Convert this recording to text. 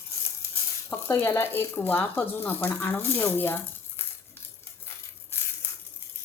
फक्त याला एक वाफ अजून आपण आणून घेऊया.